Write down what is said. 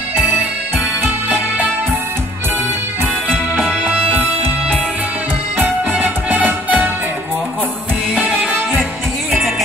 แม่บัวคนดีเย็นนี้จะ